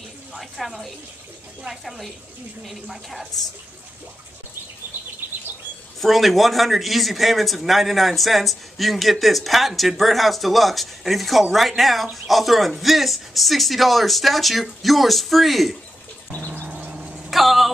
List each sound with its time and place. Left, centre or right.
0.3 s speech: centre
5.9 s speech: centre
16.6 s vehicle: right
17.3 s vehicle: centre